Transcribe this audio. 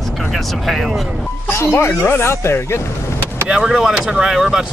Let's go get some hail. Martin, run out there. Get. Yeah, we're going to want to turn right. We're about to